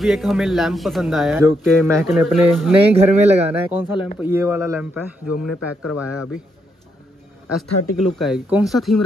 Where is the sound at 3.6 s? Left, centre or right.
Centre.